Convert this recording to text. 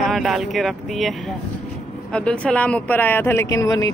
यहाँ डाल के रख दी है। अब्दुल सलाम ऊपर आया था लेकिन वो नीचे।